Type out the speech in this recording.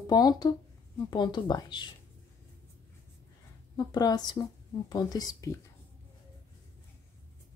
Ponto, um ponto baixo. No próximo, um ponto espiga.